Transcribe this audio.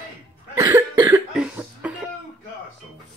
A snow castle.